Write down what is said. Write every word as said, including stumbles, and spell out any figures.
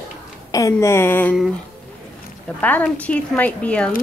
And then the bottom teeth might be a